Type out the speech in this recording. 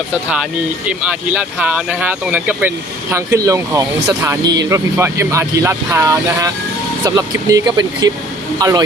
สถานี MRT ลาดพร้าวนะฮะ ตรงนั้นก็เป็นทางขึ้นลงของสถานีรถไฟฟ้า MRT ลาดพร้าวนะฮะสำหรับคลิปนี้ก็เป็นคลิปอร่อย